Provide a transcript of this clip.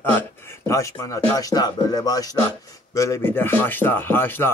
At. Taş bana taşla, böyle başla. Böyle bir de haşla haşla.